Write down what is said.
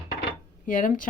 Yarım